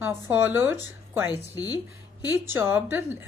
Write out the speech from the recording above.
Followed quietly. He chopped.